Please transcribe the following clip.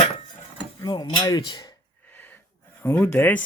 ну, мають, ну, десь.